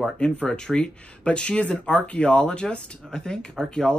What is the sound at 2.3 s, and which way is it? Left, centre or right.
Speech, left.